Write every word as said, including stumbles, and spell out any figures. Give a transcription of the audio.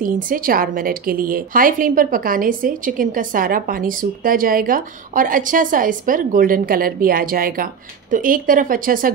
तीन से चार मिनट के लिए। हाई फ्लेम पर पकाने से चिकन का सारा पानी सूखता जाएगा और अच्छा सा इस पर गोल्डन कलर भी आ जाएगा। तो एक तरफ अच्छा सा।